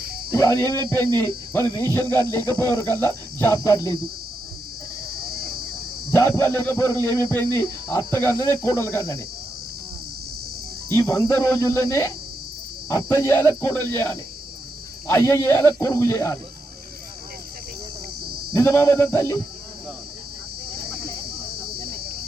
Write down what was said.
ఇప్పుడు అది ఏమైపోయింది? మన రేషన్ కార్డు లేకపోయేవారు కల్లా జాబ్ కార్డు లేదు. జాబ్ కార్డు లేకపోయేవారు ఏమైపోయింది? అత్తగానే కోడలు కన్నానే. ఈ 100 రోజుల్లోనే అత్త చేయాలి, కోడలు చేయాలి, అయ్య చేయాలి, కొడుకు చేయాలి. నిజమా తల్లి?